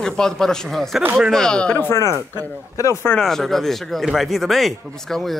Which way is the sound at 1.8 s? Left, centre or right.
Left.